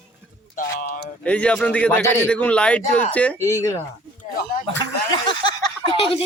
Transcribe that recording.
এই যে আপনাদেরকে দেখাচ্ছি, দেখুন লাইট জ্বলছে। এইগুলা।